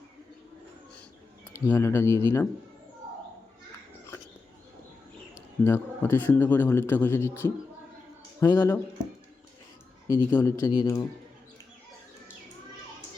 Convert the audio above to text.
ইয়েলোটা দিয়ে দিলাম। দেখো কত সুন্দর করে হলুদটা ঘষে দিচ্ছি, হয়ে গেল। এদিকে হলুদটা দিয়ে দেবো।